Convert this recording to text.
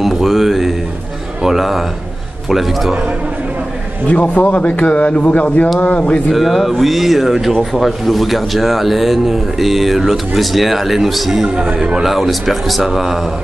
Nombreux et voilà pour la victoire. Du renfort avec un nouveau gardien, un Brésilien. Oui, du renfort avec le nouveau gardien, Allen, et l'autre Brésilien, Allen aussi. Et voilà, on espère que ça va.